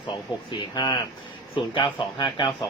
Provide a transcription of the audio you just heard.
2645 092592